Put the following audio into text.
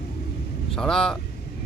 সারা।